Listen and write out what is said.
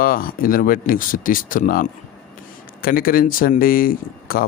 ఇందుని బట్టి నీకు స్తుతిస్తున్నాను. కనికరించండి.